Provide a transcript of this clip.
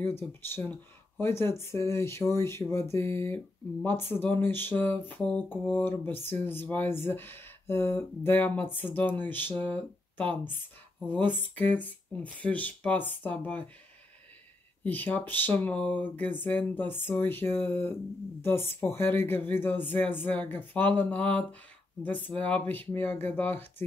YouTube-Channel. Heute erzähle ich euch über die mazedonische Folklore bzw. Der mazedonische Tanz. Los geht's und viel Spaß dabei. Ich habe schon mal gesehen, dass euch das vorherige Video sehr, sehr gefallen hat. Und deswegen habe ich mir gedacht,